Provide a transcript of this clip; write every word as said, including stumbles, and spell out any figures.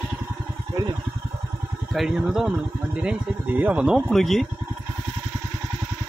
കഴിഞ്ഞോ? കഴിഞ്ഞെന്ന് തോന്നുന്നു. വണ്ടി നൈസായിട്ട് ദേ അവൻ നോക്കണോക്കി.